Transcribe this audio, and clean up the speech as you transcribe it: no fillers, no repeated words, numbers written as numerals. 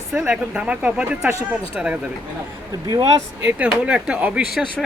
এখন ধামাকা অফার দিয়ে 450 টাকা রাখা যাবে। তো ভিউয়ার্স, এটা হলো একটা অবিশ্বাস্য।